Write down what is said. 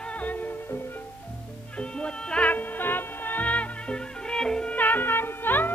Mutlak pamerintahan.